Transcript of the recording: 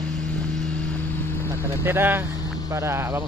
La carretera para... Vamos.